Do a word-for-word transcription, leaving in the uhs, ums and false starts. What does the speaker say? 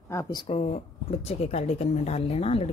आप इसको बच्चे के कार्डिगन में डाल लेना।